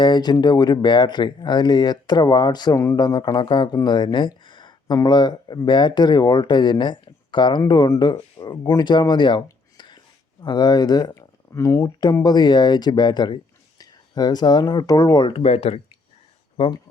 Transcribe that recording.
AHന്റെ ഒരു ബാറ്ററി, അതിൽ എത്ര വാട്ട്സ് ഉണ്ടെന്ന് കണക്കാക്കുന്നതിന് നമ്മൾ ബാറ്ററി വോൾട്ടേജിനെ കറണ്ട് കൊണ്ട് ഗുണിച്ചാൽ മതിയാവും. അതായത് 150 AH ബാറ്ററി, അതായത് സാധാരണ 12 വോൾട്ട് ബാറ്ററി. അപ്പം.